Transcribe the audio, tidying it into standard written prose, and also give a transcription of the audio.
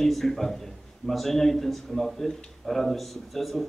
I sympatie, marzenia i tęsknoty, radość sukcesów.